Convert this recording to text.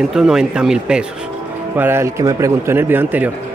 190.000 pesos, para el que me preguntó en el video anterior.